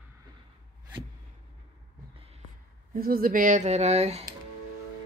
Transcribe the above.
This was the bed that I